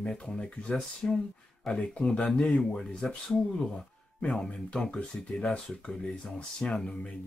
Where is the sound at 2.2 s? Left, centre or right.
Centre.